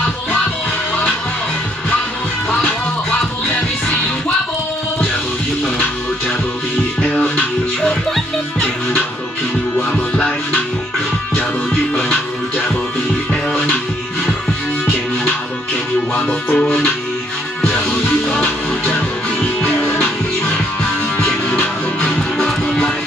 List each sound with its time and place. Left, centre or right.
2.5 s music: centre
7.0 s music: left
10.1 s music: left
13.3 s music: centre
16.5 s music: centre
18.4 s music: left
19.8 s music: left
22.4 s music: centre